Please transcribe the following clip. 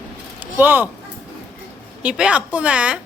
போ, நீ போய் அப்புவேன்.